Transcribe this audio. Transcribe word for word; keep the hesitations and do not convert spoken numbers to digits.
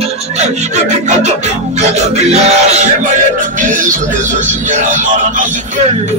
Baby, kata, kata.